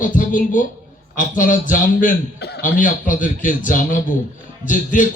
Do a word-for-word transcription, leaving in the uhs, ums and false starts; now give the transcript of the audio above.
কথা বলবো, আপনারা জানবেন, আমি আপনাদেরকে জানাবো যে।